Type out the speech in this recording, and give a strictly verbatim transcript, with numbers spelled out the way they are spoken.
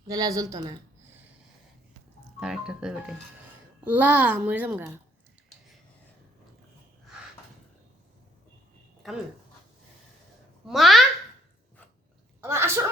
দিলে জ্বলতো না। তার একটা কই বেটে। আল্লাহ, মরে যাম গা। কাম না। মা, আমার আসল।